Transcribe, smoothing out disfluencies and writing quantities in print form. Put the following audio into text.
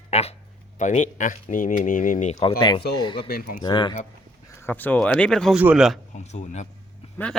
อ่ะฝั่งนี้อ่ะนี่นี่นี่นี่นี่ของแต่ง โซ่ก็เป็นของศูนย์ครับ ครับโซ่อันนี้เป็นของศูนย์เหรอ ของศูนย์ครับ มา